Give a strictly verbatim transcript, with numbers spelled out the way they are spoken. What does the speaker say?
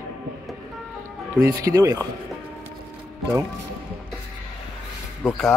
Por isso que deu erro. Então, trocar.